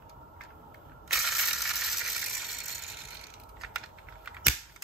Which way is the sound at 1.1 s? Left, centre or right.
Centre.